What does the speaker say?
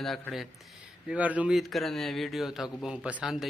کھڑے۔ ویورز، امید کریندے ہیں ویڈیو تہاکوں ٻہوں پسند آئی۔